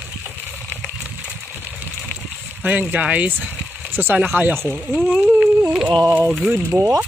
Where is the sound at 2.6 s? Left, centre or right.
Right.